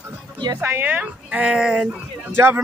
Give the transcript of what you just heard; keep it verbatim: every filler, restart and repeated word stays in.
Yes, I am. And Delvin.